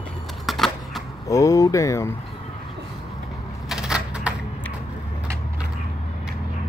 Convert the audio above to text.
Oh, damn.